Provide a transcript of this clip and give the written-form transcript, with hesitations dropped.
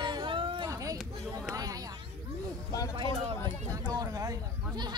បានចូលហ្នឹងហើយ។